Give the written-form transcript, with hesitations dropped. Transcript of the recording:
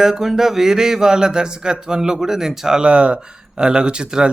కాకుండా వేరే వాళ్ళ దర్శకత్వంలో కూడా నేను చాలా లఘు చిత్రాలు.